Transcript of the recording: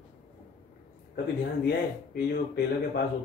कभी ध्यान दिया है कि जो टेलर के पास?